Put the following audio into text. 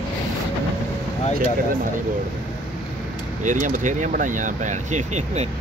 چھیکڑ تے ماری بورڈ۔ ایہدیاں بتھیریاں بنائیاں بھین نے۔